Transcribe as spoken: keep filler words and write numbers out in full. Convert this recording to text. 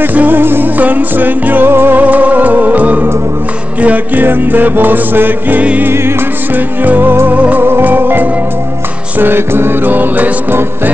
Preguntan, Señor, que a quién debo seguir, Señor. Seguro les contestaré.